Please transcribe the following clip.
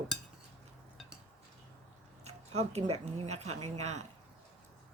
ชอบกินแบบนี้นะคะง่ายๆ